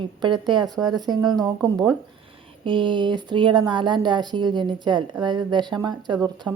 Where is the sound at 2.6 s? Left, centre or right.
Centre.